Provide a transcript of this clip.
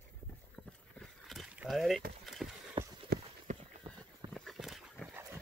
Allez, allez.